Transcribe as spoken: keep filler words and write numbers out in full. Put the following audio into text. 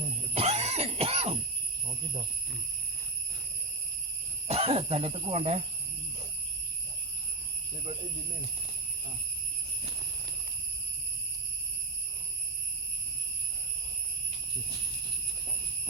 നോക്കിട്ടോ, സ്ഥലത്തേക്ക് പോണ്ടേ. ഇവിടെ ഇതിമേണ്. ആ.